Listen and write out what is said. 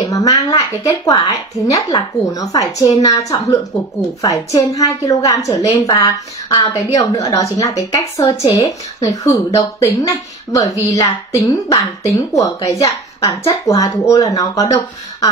Để mà mang lại cái kết quả ấy, thứ nhất là củ nó phải trên trọng lượng của củ phải trên 2 kg trở lên, và cái điều nữa đó chính là cái cách sơ chế rồi khử độc tính này, bởi vì là bản tính của cái dạng bản chất của hà thủ ô là nó có độc.